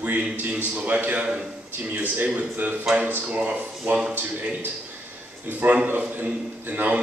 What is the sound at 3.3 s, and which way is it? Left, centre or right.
A man's voice, right.